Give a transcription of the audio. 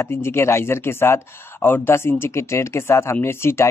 Inch के riser के साथ और 10 इंच के ट्रेड के साथ हमने सी टाइप।